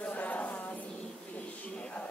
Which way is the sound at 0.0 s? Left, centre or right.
Left.